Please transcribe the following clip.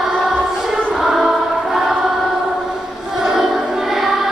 Tomorrow.